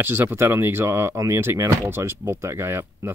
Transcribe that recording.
Matches up with that on the intake manifold, so I just bolt that guy up.